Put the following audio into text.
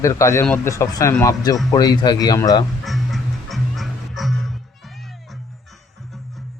কাজের মধ্যে সবসময় মাপজোক করেই থাকি আমরা।